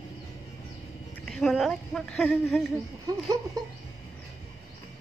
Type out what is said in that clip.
Melek, Mak.